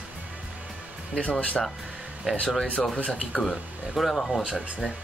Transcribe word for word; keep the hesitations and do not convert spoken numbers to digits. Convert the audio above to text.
で、その下、えー、書類送付先区分、えー、これはまあ本社ですね。